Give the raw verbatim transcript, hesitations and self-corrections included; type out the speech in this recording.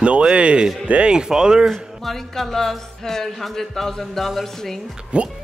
No way. Dang, father. Marinka lost her hundred thousand dollars ring. What?